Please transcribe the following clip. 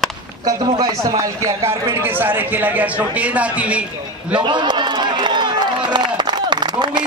कदमों का इस्तेमाल किया, कारपेट के सहारे खेला गया स्ट्रोक, गेंद आती हुई लॉन्ग और।